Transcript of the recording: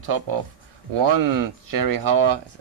Top of 1, Jerry Hauer.